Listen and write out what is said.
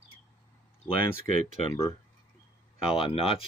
Landscape timber, how I notch